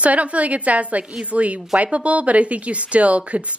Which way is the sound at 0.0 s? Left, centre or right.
Right.